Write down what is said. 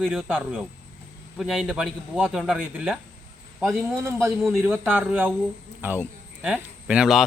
26 രൂപയാവും. ഇപ്പം ഞാൻ ഇതിന്റെ പണിക്ക് പോവാത്തതുകൊണ്ട് അറിയത്തില്ല. 13ഉം 13 26 രൂപ ആവുമോ? ആവും. ഏ? പിന്നെ.